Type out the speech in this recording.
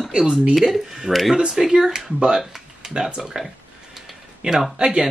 it was needed for this figure, but that's okay. You know, again,